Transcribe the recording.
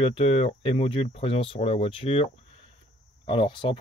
Et modules présents sur la voiture. Alors ça